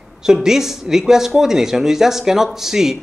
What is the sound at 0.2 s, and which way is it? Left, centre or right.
A man's voice, centre.